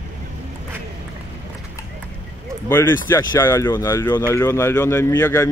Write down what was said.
Блестящая Алена, Алена, Алена, Алена, мега.